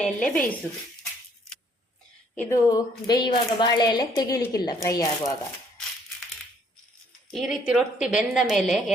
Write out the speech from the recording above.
ಎಲೆ ಬೇಯಿಸುದು. ಇದು ಬೇಯುವಾಗ ಬಾಳೆ ಎಲೆ ತೆಗೀಲಿಕ್ಕಿಲ್ಲ ಫ್ರೈ ಆಗುವಾಗ. ಈ ರೀತಿ ರೊಟ್ಟಿ ಬೆಂದ ಮೇಲೆ.